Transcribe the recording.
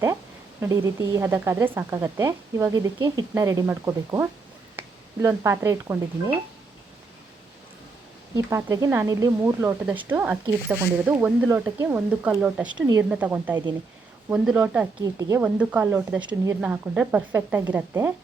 ನೋಡಿ, ಈ ರೀತಿ ಈ ಹದಕ್ಕಾದರೆ ಸಾಕಾಗತ್ತೆ. ಇವಾಗ ಇದಕ್ಕೆ ಹಿಟ್ಟನ್ನ ರೆಡಿ ಮಾಡ್ಕೋಬೇಕು. ಇಲ್ಲೊಂದು ಪಾತ್ರೆ ಇಟ್ಕೊಂಡಿದ್ದೀನಿ. ಈ ಪಾತ್ರೆಗೆ ನಾನಿಲ್ಲಿ 3 ಲೋಟದಷ್ಟು ಅಕ್ಕಿ ಹಿಟ್ಟು ತೊಗೊಂಡಿರೋದು. ಒಂದು ಲೋಟಕ್ಕೆ 1.25 ಲೋಟಷ್ಟು ನೀರನ್ನ ತೊಗೊತಾ ಇದ್ದೀನಿ. ಒಂದು ಲೋಟ ಅಕ್ಕಿ ಹಿಟ್ಟಿಗೆ 1.25 ಲೋಟದಷ್ಟು ನೀರನ್ನ ಹಾಕ್ಕೊಂಡ್ರೆ ಪರ್ಫೆಕ್ಟಾಗಿರುತ್ತೆ.